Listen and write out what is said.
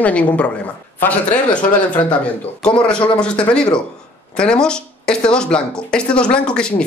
No hay ningún problema. Fase 3, resuelve el enfrentamiento. ¿Cómo resolvemos este peligro? Tenemos este 2 blanco. ¿Este 2 blanco qué significa?